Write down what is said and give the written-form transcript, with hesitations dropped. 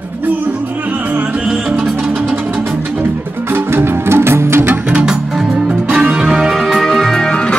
Wóolu naa la.